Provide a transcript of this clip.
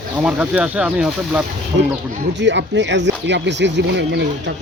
আমার কাছে আসে, আমি হয়তো ব্লাড সংগ্রহ করি। বলছি, আপনি শেষ জীবনে মানে।